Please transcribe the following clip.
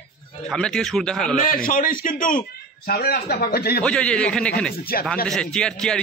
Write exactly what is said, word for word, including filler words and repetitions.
সামনের থেকে সুর দেখা গেল। সরিস কিন্তু সামনে রাস্তা ফাঁকা। ওই যে ওই যে এখানে এখানে ভাঙতেছে, চেয়ার চেয়ার।